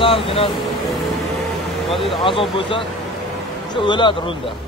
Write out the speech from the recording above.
Salgina nima deydi, azob bo'lsa, o'sha o'ladi rulda.